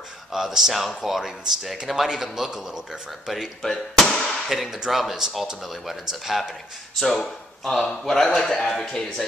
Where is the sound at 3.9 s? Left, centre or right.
Centre.